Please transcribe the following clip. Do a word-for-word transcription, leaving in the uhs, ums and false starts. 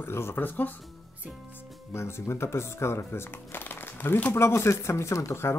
¿Los refrescos? Sí. Bueno, cincuenta pesos cada refresco. También compramos estos, a mí se me antojaron.